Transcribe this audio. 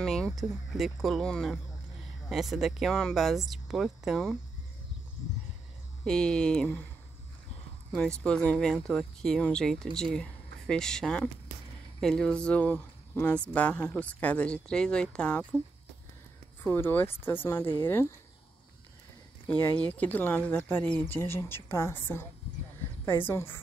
De coluna. Essa daqui é uma base de portão e meu esposo inventou aqui um jeito de fechar. Ele usou umas barras roscadas de 3/8, furou estas madeiras e aí aqui do lado da parede a gente passa, faz um